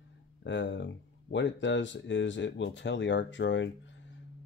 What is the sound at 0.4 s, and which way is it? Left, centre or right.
Speech, left.